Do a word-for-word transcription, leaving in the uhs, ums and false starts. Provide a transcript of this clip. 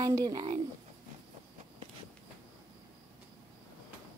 Ninety-nine.